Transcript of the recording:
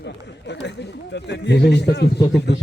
Jeżeli w taki sposób byś